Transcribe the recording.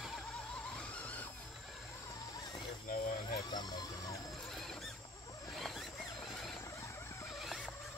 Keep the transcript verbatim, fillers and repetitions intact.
There's no way in heck I'm making that.